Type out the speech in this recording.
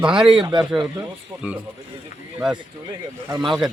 ভাঙারি ব্যবসা করতো, বাস, আর মাল খেত।